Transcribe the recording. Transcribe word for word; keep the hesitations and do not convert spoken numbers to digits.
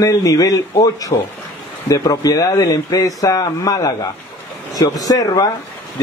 El nivel ocho de propiedad de la empresa Málaga. Se observa.